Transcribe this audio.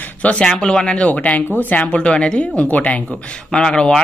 So sample 1 అనేది ఒక tank, sample 2 అనేది ఇంకో ట్యాంకు. మనం అక్కడ